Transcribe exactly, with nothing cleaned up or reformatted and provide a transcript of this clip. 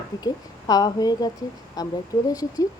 দিকে খাওয়া হয়ে গেছে, আমরা চলে এসেছি।